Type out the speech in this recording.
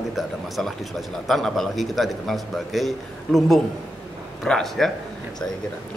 Tidak ada masalah di Sulawesi Selatan, apalagi kita dikenal sebagai lumbung beras ya, saya kira.